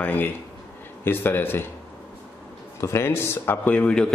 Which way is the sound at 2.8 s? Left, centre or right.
Left.